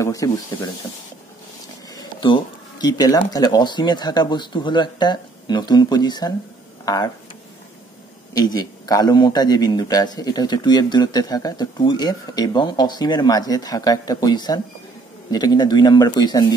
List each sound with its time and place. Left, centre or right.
0.0 s a man's voice: centre
2.0 s a man's voice: centre
8.4 s a man's voice: centre